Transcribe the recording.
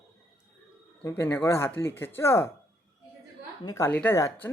তুমি পেনে করে হাতে লিখেছ? তুমি কালিটা যাচ্ছে।